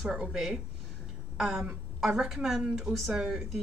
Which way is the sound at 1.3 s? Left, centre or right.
Centre.